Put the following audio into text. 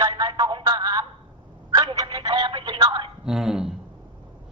ญ่นายทหาร ขึ้นกันในแพไม่ใช่น้อย อืม